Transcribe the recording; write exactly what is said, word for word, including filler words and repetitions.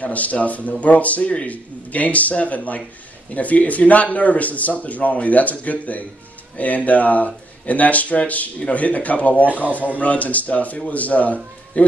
Kind of stuff. And the World Series, Game Seven, like, you know, if you if you're not nervous, then something's wrong with you. That's a good thing. And uh, in that stretch, you know, hitting a couple of walk-off home runs and stuff, it was uh, it was.